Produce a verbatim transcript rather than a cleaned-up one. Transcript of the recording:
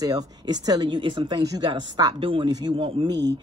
It's telling you it's some things you gotta stop doing if you want me.